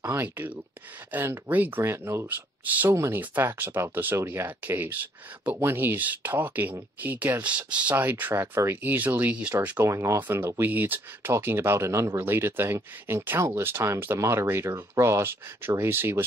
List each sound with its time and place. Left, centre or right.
0.0 s speech: right
1.8 s speech: right
2.2 s speech: right
7.9 s speech: right
9.8 s speech: right
10.1 s speech: right